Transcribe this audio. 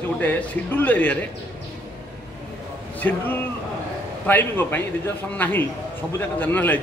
ଗୋଟେ ସିଡ୍ୟୁଲ୍ ଏରିଆରେ ସିଡ୍ୟୁଲ୍ ଟ୍ରାଇବ୍ଙ୍କ ପାଇଁ ରିଜର୍ଭେସନ୍ ନାହିଁ, ସବୁଯାକ ଜେନେରାଲାଇଜ୍।